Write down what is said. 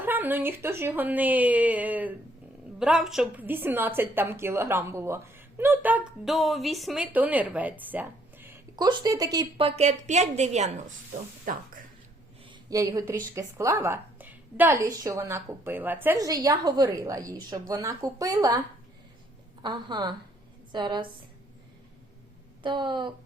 Ну ніхто ж його не брав, щоб 18 там кілограм було. Ну так, до 8 то не рветься. Коштує такий пакет 5,90. Так, я його трішки склала. Далі що вона купила? Це вже я говорила їй, щоб вона купила. Ага, зараз. Так.